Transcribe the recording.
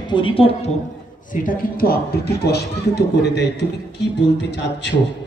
পরিবর্তন, সেটা কিন্তু আবৃত্তি প্রস্ফুটিত করে দেয়। তুমি কি বলতে চাচ্ছ?